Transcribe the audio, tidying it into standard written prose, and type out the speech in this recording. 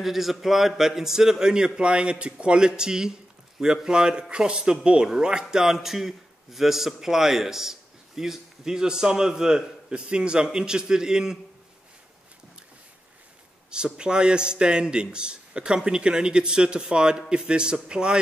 Is applied, but instead of only applying it to quality, we apply it across the board, right down to the suppliers. These are some of the things I'm interested in. Supplier standings. A company can only get certified if their supplier